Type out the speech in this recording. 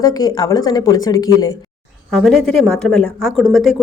അതൊക്കെ അവള് തന്നെ പൊളിച്ചടുക്കിയില്ലേ? അവനെതിരെ മാത്രമല്ല ആ കുടുംബത്തെ.